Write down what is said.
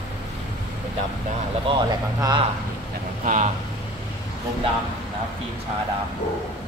เป็นดำนะแล้วก็ rack หลังคา rack หลังคา ลมดำนะครับฟิล์มชาดำ